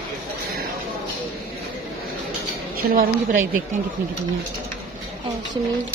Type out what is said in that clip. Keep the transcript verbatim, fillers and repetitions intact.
शलवारों की प्राइस देखते हैं कितनी कितनी है। और शमीज।